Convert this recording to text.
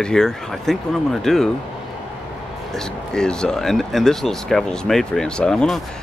Here, I think what I'm going to do is and this little scaffold is made for the inside. I'm going to